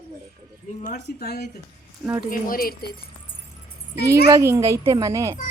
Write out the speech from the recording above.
ನೋಡ್ರಿ, ಇವಾಗ ಹಿಂಗೈತೆ ಮನೆ.